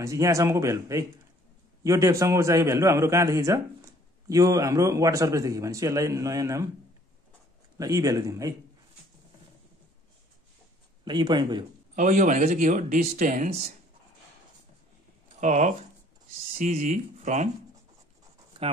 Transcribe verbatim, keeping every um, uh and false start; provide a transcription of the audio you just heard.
भनेपछि यहाँसम्मको भ्यालु है, यो डेप्थसम्मको चाहिएको भ्यालु हाम्रो कहाँदेखि छ, यो हाम्रो वाटर सर्फेसदेखि। भनेपछि यसलाई नयाँ नाम ल ई भ्यालु दिउँ है, ल ई पोइन्ट भयो। अब यो भनेको चाहिँ के हो, distance of CG from.